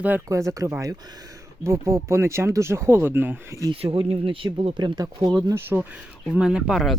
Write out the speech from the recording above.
Дверку я закриваю, бо по ночам дуже холодно. І сьогодні вночі було прям так холодно, що в мене пара.